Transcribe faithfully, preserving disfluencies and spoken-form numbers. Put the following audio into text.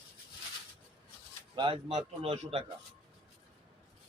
Price মাত্র নয়শো টাকা।